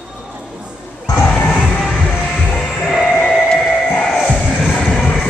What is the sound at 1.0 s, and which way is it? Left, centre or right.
Crowd, left.